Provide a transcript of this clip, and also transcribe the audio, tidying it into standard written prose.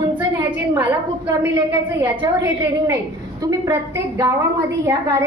उंच न्यायची आणि मला खूप कमी लेखायचं याच्यावर हे ट्रेनिंग नाही. तुम्ही प्रत्येक गावामध्ये ह्या कार्य.